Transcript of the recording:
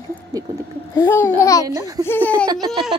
देखो देखो, दाल है ना।